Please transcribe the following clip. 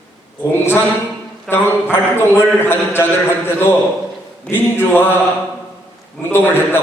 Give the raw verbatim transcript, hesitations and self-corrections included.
공산당 활동을 한 자들한테도 민주화 운동을 했다고.